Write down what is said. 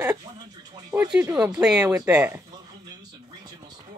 What you doing playing with that?